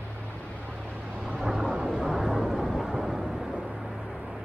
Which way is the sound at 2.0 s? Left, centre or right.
Centre.